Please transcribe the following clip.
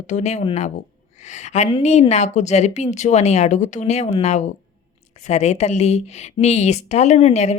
ఉన్నావు. అన్నీ నాకు జరిపించు అని అడుగుతూనే ఉన్నావు. సరే తల్లి, నీ ఇష్టాలను.